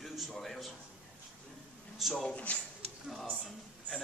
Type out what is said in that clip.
Do start asking. So, and